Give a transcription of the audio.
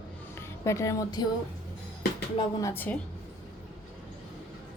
ব্যাটারের মধ্যেও লবণ আছে।